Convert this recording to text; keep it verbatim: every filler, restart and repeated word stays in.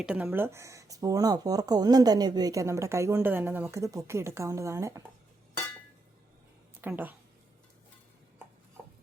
നമ്മൾ സ്പൂണോ ഫോർക്കോ ഒന്നും തന്നെ ഉപയോഗിക്കാം, നമ്മുടെ കൈകൊണ്ട് തന്നെ നമുക്കിത് പൊക്കിയെടുക്കാവുന്നതാണ്. കണ്ടോ?